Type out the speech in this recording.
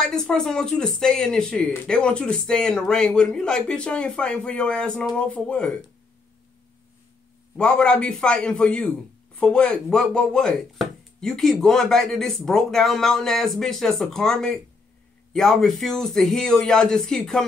Like this person wants you to stay in this shit. They want you to stay in the ring with them. You like, bitch, I ain't fighting for your ass no more. For what? Why would I be fighting for you? For what? What? You keep going back to this broke down mountain ass bitch that's a karmic. Y'all refuse to heal. Y'all just keep coming.